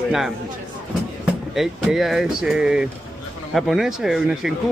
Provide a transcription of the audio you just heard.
Nah, ella es japonesa, nació en Cuba.